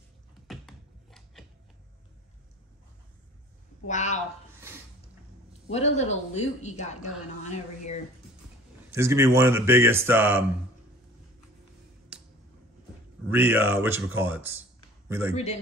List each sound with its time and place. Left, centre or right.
0.5 s a sound: centre
3.8 s a woman's voice: left
5.7 s a woman's voice: left
8.9 s speech: centre
12.1 s a sound: centre
13.3 s a man's voice: centre